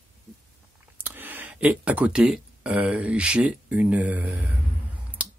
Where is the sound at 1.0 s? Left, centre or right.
Right.